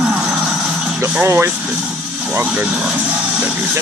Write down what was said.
The always.